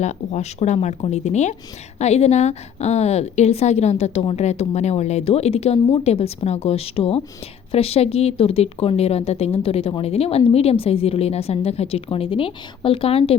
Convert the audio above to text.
Wash ಕೂಡ ಮಾಡ್ಕೊಂಡಿದ್ದೀನಿ. ಇದನ್ನು ಎಳ್ಸಾಗಿರೋಂಥದ್ದು ತೊಗೊಂಡ್ರೆ ತುಂಬಾ ಒಳ್ಳೆಯದು. ಇದಕ್ಕೆ ಒಂದು 3 ಟೇಬಲ್ ಸ್ಪೂನ್ ಆಗುವಷ್ಟು ಫ್ರೆಶ್ಶಾಗಿ ತುರಿದಿಟ್ಕೊಂಡಿರೋಂಥ ತೆಂಗಿನ ತುರಿ ತೊಗೊಂಡಿದ್ದೀನಿ. ಒಂದು ಮೀಡಿಯಮ್ ಸೈಜ್ ಈರುಳ್ಳಿನ ಸಣ್ಣದಾಗಿ ಹಚ್ಚಿಟ್ಕೊಂಡಿದ್ದೀನಿ. ಒಂದು ಕಾಲು.